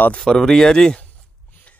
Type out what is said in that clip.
7 फरवरी है जी।